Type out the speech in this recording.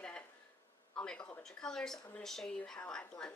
That I'll make a whole bunch of colors. I'm going to show you how I blend.